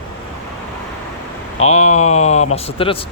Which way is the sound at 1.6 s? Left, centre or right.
Left.